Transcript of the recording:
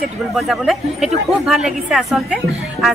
ঢোল বজাবলৈ, সেইটো খুব ভাল লাগিছে আচলতে।